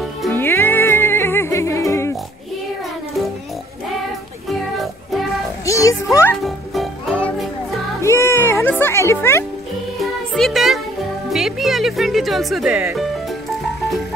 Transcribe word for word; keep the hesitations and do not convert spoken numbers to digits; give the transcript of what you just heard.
Yeah. E is for? Yeah, hello, sir, elephant. See there, baby elephant is also there.